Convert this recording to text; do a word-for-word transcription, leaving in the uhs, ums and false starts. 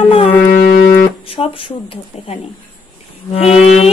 মা, সব শুদ্ধ এখানে। হে।